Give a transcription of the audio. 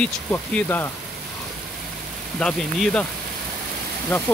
Aqui da avenida. Já foi.